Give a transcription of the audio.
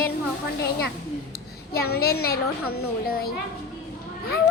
ล่นเพราะคอนเทนต์อยาก ยังเล่นในรถของหนูเลย